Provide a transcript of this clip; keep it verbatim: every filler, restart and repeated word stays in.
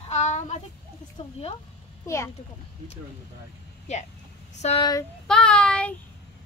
Um, I think they're still here. Yeah. I need to go. They're in the bag. Yeah. So, bye!